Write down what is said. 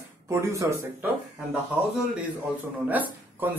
producer sector, and the household is also known as consumer.